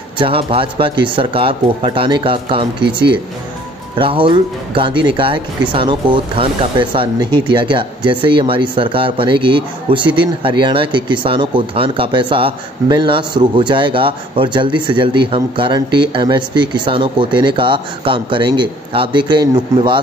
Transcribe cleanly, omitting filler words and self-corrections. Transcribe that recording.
जहां भाजपा की सरकार को हटाने का काम कीजिए। राहुल गांधी ने कहा है कि किसानों को धान का पैसा नहीं दिया गया, जैसे ही हमारी सरकार बनेगी उसी दिन हरियाणा के किसानों को धान का पैसा मिलना शुरू हो जाएगा और जल्दी से जल्दी हम गारंटी एमएसपी किसानों को देने का काम करेंगे। आप देख रहे हैं नूंह।